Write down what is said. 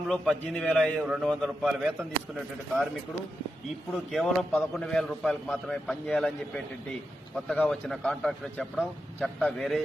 18,200 రూపాయల వేతనం తీసుకునేటువంటి కార్మికుడు ఇప్పుడు కేవలం 11,000 రూపాయలకు మాత్రమే పనిచేయాలని చెప్పేటువంటి కొత్తగా వచ్చిన కాంట్రాక్టర్ చెప్పడం చట్ట.